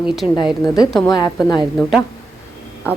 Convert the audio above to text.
വാങ്ങിയിട്ടുണ്ടായിരുന്നത്. തൊമോ app എന്നായിരുന്നു കേട്ടോ.